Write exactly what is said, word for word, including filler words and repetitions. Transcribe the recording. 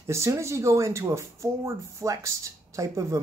As soon as you go into a forward flexed type of a